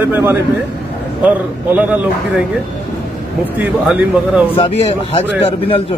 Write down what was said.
पैमाने पे और मौलाना लोग भी रहेंगे, मुफ्ती आलिम वगैरह। साहब, ये हज टर्मिनल जो।